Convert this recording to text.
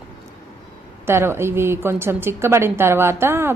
ఇవి కొంచెం చిక్కబడిన తర్వాత.